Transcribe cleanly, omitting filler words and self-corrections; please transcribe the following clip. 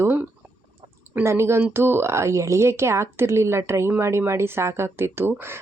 ನನಗಂತೂ ಎಳೆಯೋಕ್ಕೆ ಆಗ್ತಿರ್ಲಿಲ್ಲ, ಟ್ರೈ ಮಾಡಿ ಮಾಡಿ ಸಾಕಾಗ್ತಿತ್ತು.